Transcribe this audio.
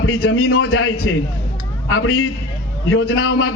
આપણી જમીનો જાય છે, આપણી યોજનાઓમાં.